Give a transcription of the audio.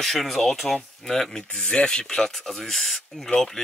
Schönes Auto, ne, mit sehr viel Platz. Also ist unglaublich.